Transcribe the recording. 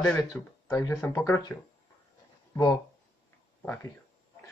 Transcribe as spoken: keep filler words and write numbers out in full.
devět sub, takže jsem pokročil. Bo nějakých.